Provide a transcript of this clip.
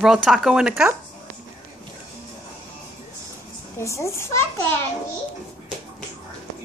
Roll taco in a cup. This is for Daddy.